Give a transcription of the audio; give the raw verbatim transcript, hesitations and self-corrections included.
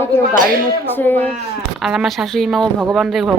কেউ গাড়ি মুছছে, আর আমার শাশুড়ি মাও ভগবানের।